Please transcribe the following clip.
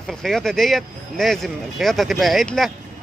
في الخياطة ديت لازم الخياطة تبقى عدله.